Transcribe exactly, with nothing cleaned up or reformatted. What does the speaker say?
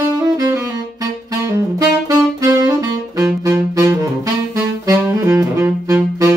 (no speech)